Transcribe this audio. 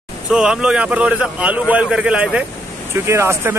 सो हम लोग यहाँ पर थोड़े से आलू बॉयल करके लाए थे, क्योंकि रास्ते में।